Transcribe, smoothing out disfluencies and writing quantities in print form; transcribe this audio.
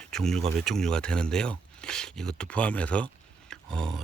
종류가 몇 종류가 되는데요. 이것도 포함해서.